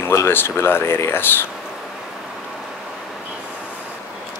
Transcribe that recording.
Vestibular areas.